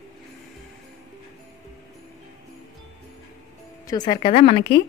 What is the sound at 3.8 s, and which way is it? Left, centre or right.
Speech, centre.